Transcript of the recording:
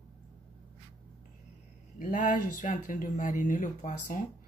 Là, je suis en train de mariner le poisson.